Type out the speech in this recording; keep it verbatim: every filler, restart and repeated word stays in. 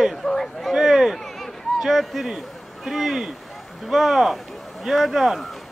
Pet, četiri, tri, dva, jedan.